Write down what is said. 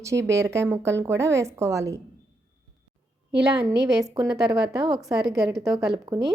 బీరకాయ ముక్కలను కూడా వేసుకోవాలి. ఇలా అన్నీ వేసుకున్న తర్వాత ఒకసారి గరిటెతో కలుపుకుని.